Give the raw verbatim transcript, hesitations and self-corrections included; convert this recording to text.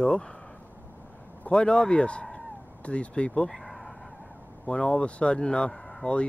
Quite obvious to these people when all of a sudden uh, all these